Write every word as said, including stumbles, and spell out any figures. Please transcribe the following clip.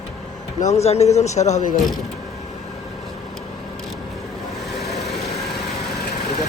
Long জার্নির জন্য সেরা হবে এই গাড়িটা।